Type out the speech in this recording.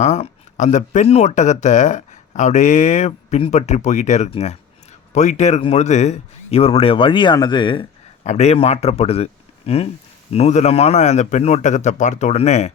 அந்த பெண் ஒட்டகத்தை அப்படியே பின்பற்றி போய்கிட்டே இருக்குங்க. போய்கிட்டே இருக்கும்பொழுது இவர்களுடைய வழியானது அப்படியே மாற்றப்படுது. நூதனமான அந்த பெண் ஒட்டகத்தை பார்த்த உடனே.